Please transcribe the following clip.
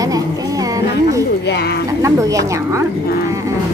Này, cái nấm gì? Đùi gà. Nấm đùi gà nhỏ.